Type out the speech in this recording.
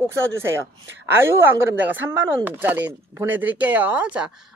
꼭 써주세요. 아유, 안 그러면 내가 3만원짜리 보내드릴게요. 자.